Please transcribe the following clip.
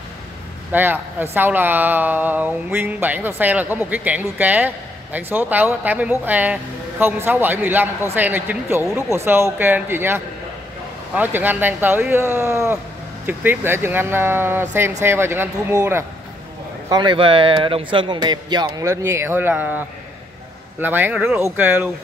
Đây ạ, sau là nguyên bản con xe là có một cái cản đuôi cá, bản số 81A 06715, con xe này chính chủ, đúc hồ sơ ok anh chị nha. Đó, Trần Anh đang tới trực tiếp để Trần Anh xem xe và Trần Anh thu mua nè. Con này về Đồng Sơn còn đẹp, dọn lên nhẹ thôi là bán rất là ok luôn.